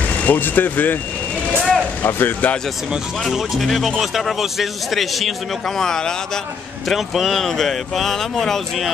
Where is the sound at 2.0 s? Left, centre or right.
Left.